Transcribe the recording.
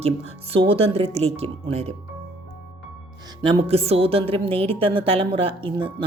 സ്വാതന്ത്ര്യത്തിലേക്കും ഉണരും. നമുക്ക് സ്വാതന്ത്ര്യം നേടിത്തന്ന തലമുറ ഇന്ന്.